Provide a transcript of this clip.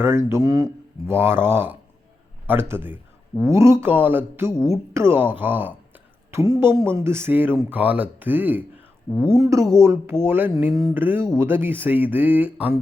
பிறழ்ந்தும் வாரா. அடுத்தது உரு காலத்து ஊற்று ஆகா. துன்பம் வந்து சேரும் காலத்து ஊன்றுகோல் போல நின்று உதவி செய்து.